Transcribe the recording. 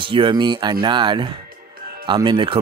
You and me, I nod. I'm in the